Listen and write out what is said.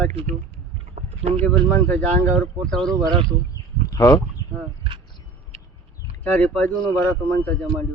दाखवतो. नंदी बैल माणसाच्या अंगावर, पोटावर उभा राहतो. हा. हा, चारी पाय देऊन उभा राहतो माणसाच्या मांडीवर.